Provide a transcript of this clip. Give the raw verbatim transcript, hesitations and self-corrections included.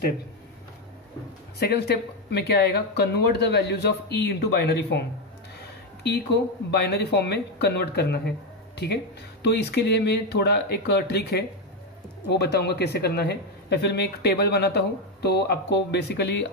Step second step में क्या आएगा, convert the values of E into binary form. E को बाइनरी form में कन्वर्ट करना है, ठीक है। तो इसके लिए मैं थोड़ा एक ट्रिक है वो बताऊंगा कैसे करना है, या फिर मैं एक टेबल बनाता हूँ तो आपको बेसिकली।